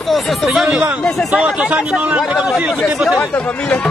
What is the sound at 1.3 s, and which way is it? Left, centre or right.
Speech, centre.